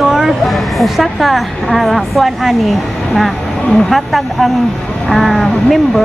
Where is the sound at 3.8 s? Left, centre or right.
Centre.